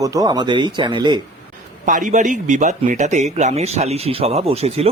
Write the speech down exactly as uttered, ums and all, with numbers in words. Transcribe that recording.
আমাদের এই চ্যানেলে। পারিবারিক বিবাদ মেটাতে গ্রামের সালিশি সভা বসেছিল।